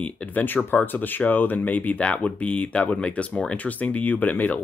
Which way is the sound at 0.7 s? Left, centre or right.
Left.